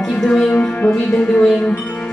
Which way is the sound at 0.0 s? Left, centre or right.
Centre.